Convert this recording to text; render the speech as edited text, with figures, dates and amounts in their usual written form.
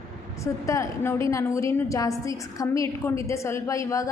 ಸುತ್ತ ನೋಡಿ, ನಾನು ಉರಿನೂ ಜಾಸ್ತಿ ಕಮ್ಮಿ ಇಟ್ಕೊಂಡಿದ್ದೆ ಸ್ವಲ್ಪ ಇವಾಗ.